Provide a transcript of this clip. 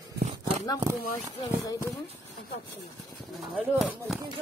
Adlam ko mas. Hello.